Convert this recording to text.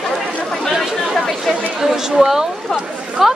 Do João.